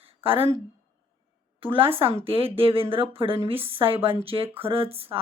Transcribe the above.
कारण तुला सांगते, देवेंद्र फडणवीस साहेबांचे खरंच.